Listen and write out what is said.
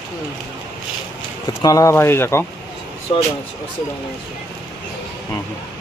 କେତେ ଟଙ୍କା ଲେଖା ଭାଇ ଏ ଯାକ? 100 ଟଙ୍କା ଅଛି, 80 ଟଙ୍କା ଅଛି।